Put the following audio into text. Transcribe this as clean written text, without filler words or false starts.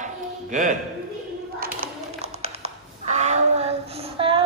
Good. I was so.